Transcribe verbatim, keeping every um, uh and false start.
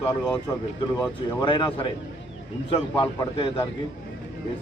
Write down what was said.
కావచ్చు, వ్యక్తులు కావచ్చు, ఎవరైనా సరే హింసకు పాల్పడితే దానికి.